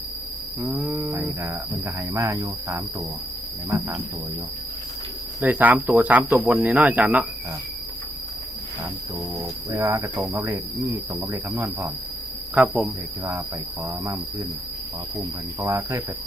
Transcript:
ไปก็เพิ่นก็ให้มาอยู่สามตัว ได้มาสามตัวอยู่ ได้สามตัว สามตัวบนนี่เนาะอาจารย์เนาะ ครับ สามตัว เวลาก็ตรงกับเลข มีตรงกับเลขคำนวณพร้อม ครับผม เลขที่ว่าไปขอมาเมื่อคืน ขอภูมิเพิ่น เพราะว่าเคยไป